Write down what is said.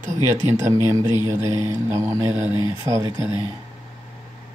Todavía tiene también brillo de la moneda de fábrica de.